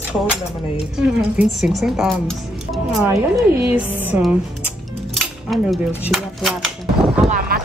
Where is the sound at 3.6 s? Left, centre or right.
Centre.